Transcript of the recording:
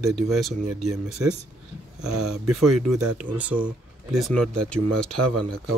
The device on your DMSS. Before you do that, also please note that you must have an account.